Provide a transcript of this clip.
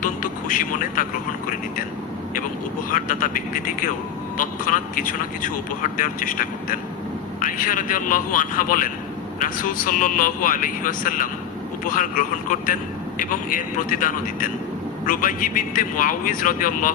অত্যন্ত খুশি মনে তা গ্রহণ করে নিতেন এবং উপহারদাতা ব্যক্তিটিকেও তৎক্ষণাৎ কিছু না কিছু উপহার দেওয়ার চেষ্টা করতেন। আয়েশা রাদিয়াল্লাহু আনহা বলেন, রাসূল সাল্লাল্লাহু আলাইহি ওয়াসাল্লাম উপহার গ্রহণ করতেন এবং এর প্রতিদানও দিতেন। রুবাইয়ি বিনতে মুআউইজ রাদিয়াল্লাহু।